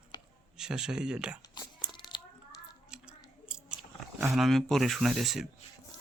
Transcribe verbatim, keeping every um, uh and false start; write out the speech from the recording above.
শেষে এই যেটা এখন আমি পড়ে শোনাইতেছি।